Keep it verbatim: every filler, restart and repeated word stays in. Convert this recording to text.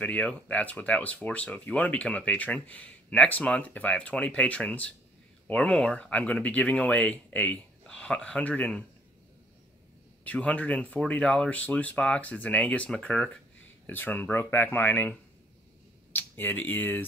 Video, that's what that was for. So if you want to become a patron, next month, if I have twenty patrons or more, I'm going to be giving away a hundred and two hundred and forty dollar sluice box. It's an Angus McKirk. It's from Brokeback Mining. It is.